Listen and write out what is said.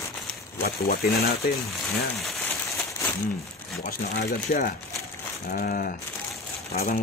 Wat-watin na natin. Yan. Bukas na agad siya. Parang